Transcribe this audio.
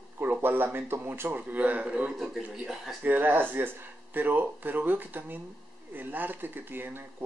Con lo cual lamento mucho porque Bueno, pero ahorita te lo llevas. Gracias. Pero veo que también el arte que tiene,